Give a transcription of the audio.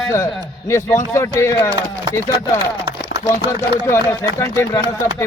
ની sponsor T shirt sponsor કરું છું અને second team runners up.